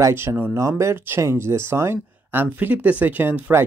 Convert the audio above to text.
Fractional number, change the sign and flip the second fraction.